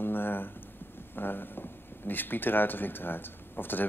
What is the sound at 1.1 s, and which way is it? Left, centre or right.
Speech, left.